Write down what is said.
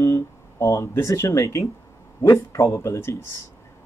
On decision making with probabilities.